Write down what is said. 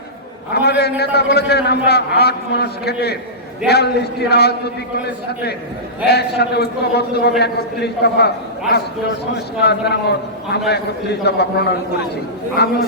আমাদের নেতা বলেছেন, আমরা 8 মাস খেটে 42টি রাজনৈতিক দলের সাথে একসাথে ঐক্যবদ্ধভাবে 31 দফা রাষ্ট্র সংস্কার মেরামত আমরা 31 দফা প্রণয়ন করেছি। আমি।